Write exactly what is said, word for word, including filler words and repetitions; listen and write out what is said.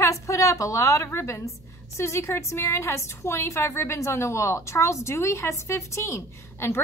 Has put up a lot of ribbons. Susie Kurtz Mirren has twenty-five ribbons on the wall. Charles Dewey has fifteen. And